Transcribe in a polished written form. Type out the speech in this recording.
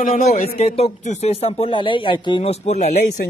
No, es que ustedes están por la ley, hay que irnos por la ley, señor.